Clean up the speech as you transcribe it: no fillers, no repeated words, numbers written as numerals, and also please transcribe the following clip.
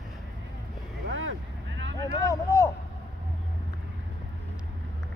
Meno, meno.